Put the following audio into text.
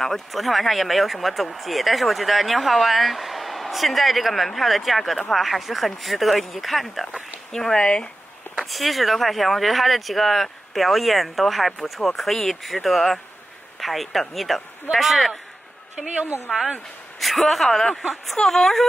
我昨天晚上也没有什么总结，但是我觉得拈花湾现在这个门票的价格的话，还是很值得一看的，因为70多块钱，我觉得它的几个表演都还不错，可以值得排等一等。但是前面有猛男，说好的错峰。